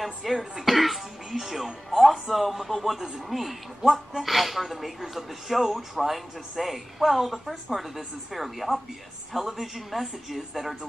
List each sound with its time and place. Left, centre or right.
0.0 s a woman's voice: centre